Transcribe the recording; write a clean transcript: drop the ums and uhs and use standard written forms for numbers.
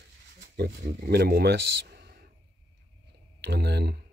with minimal mess, and then